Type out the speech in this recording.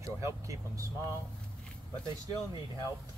Which will help keep them small, but they still need help.